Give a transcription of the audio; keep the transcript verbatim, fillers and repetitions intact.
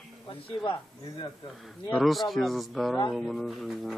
Спасибо. Нельзя отказывать. Русские за здоровый образ жизни.